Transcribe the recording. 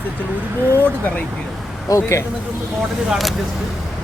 ഒരുപാട് വെറൈറ്റികൾ. നിങ്ങൾക്ക് മോഡൽ കാണാം ജസ്റ്റ്.